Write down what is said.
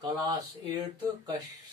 Class 8th۔